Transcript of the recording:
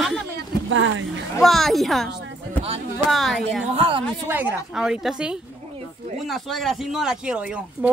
Vaya. Vaya. Vaya. Enojada mi suegra. Ahorita sí. Una suegra así no la quiero yo.